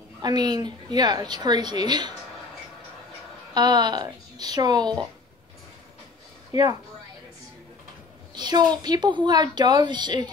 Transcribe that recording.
I mean, yeah, it's crazy. So, yeah. So, people who have doves,